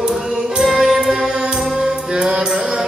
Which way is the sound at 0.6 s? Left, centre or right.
Centre.